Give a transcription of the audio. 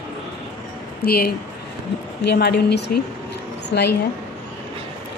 ये हमारी 19वीं सिलाई है।